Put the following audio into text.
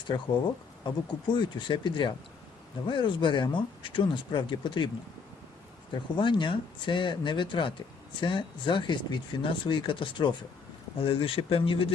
Страховок або купують усе підряд. Давай розберемо, що насправді потрібно. Страхування – це не витрати, це захист від фінансової катастрофи, але лише певні види.